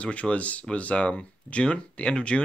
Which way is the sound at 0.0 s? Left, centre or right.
Left.